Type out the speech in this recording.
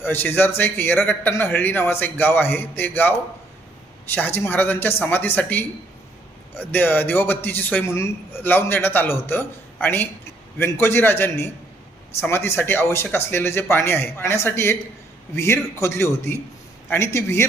शेजारचं एक येरगट्टन्न हळ्ळी नावाचं एक गाव आहे. ते गाव शहाजी महाराजांच्या समाधीसाठी दिवाबत्तीची सोय म्हणून लावून देण्यात आलं होतं आणि व्यंकोजी राजांनी समाधीसाठी आवश्यक असलेलं जे पाणी आहे, पाण्यासाठी एक विहीर खोदली होती आणि ती विहीर.